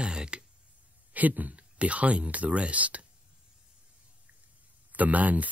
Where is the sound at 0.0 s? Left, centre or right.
Right.